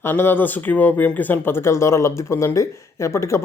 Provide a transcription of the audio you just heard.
Annadata Sukhibhava, PM Kisan పథకాల ద్వారా లబ్ధి పొందండి. ఎప్పటికప్పుడు.